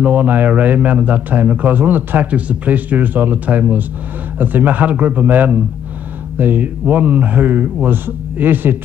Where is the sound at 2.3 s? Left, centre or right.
Right.